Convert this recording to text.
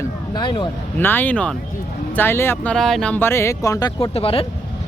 91। 91। চাইলে আপনারা এই নাম্বারে কন্ট্যাক্ট করতে পারেন।